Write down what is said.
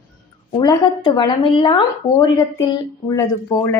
உலகத்து வளமெல்லாம் ஓரிடத்தில் உள்ளது போல.